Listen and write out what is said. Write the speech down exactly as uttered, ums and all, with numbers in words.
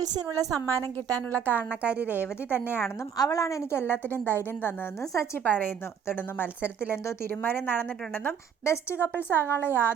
കപ്പിൾസിനുള്ള സമ്മാനം കിട്ടാനുള്ള കാരണക്കാരി രേവതി തന്നെയാണെന്നും അവളാണ് എനിക്ക് എല്ലാത്തിനും ധൈര്യം തന്നതെന്നും സച്ചി പറയുന്നു. തുടർന്ന് മത്സരത്തിൽ എന്തോ തിരിമറി നടന്നിട്ടുണ്ടെന്നും ബെസ്റ്റ് കപ്പിൾസ് ആകാനുള്ള.